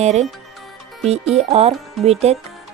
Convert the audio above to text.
PE or BTech.